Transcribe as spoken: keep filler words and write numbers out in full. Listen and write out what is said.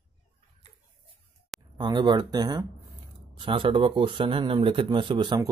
आगे बढ़ते हैं। छियासठवां क्वेश्चन है, निम्नलिखित में से विषम।